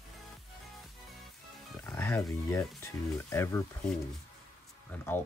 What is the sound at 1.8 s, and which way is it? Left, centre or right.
Speech, centre.